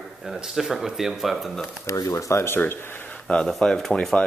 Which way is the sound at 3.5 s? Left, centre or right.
Centre.